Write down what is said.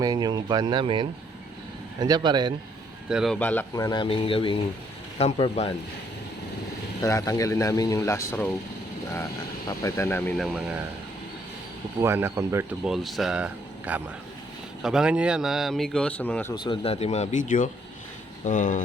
Yung van namin. Andiyan pa rin. Pero balak na namin gawing camper van. Tatanggalin namin yung last row. Papalitan namin ng mga upuan na convertible sa kama. So abangan nyo yan, mga amigos, sa mga susunod natin mga video.